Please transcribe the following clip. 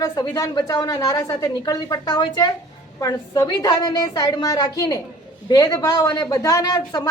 સંવિધાન બચાવોના નારા સાથે નીકળી પડતા હોય છે, પણ સંવિધાનને સાઈડમાં રાખીને ભેદભાવ અને બધાના.